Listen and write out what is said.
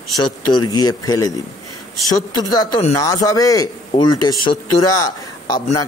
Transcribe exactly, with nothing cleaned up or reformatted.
শত্রুর গিয়ে ফেলে দিন। শত্রুতা তো নাশ হবে, উল্টে শত্রুরা আপনাকে।